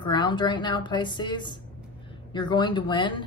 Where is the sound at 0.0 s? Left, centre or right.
Centre.